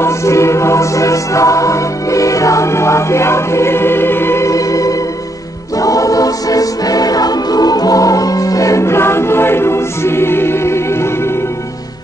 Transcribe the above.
Los siglos están mirando hacia ti. Todos esperan tu voz temblando en un sí.